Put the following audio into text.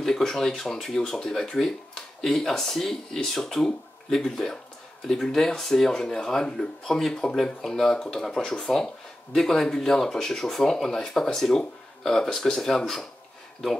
Les cochonneries qui sont dans le tuyau sont évacuées, et ainsi, et surtout, les bulles d'air. Les bulles d'air, c'est en général le premier problème qu'on a quand on a un plancher chauffant. Dès qu'on a une bulle d'air dans le plancher chauffant, on n'arrive pas à passer l'eau parce que ça fait un bouchon. Donc